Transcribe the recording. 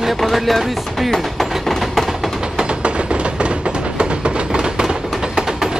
ने पकड़ लिया अभी स्पीड।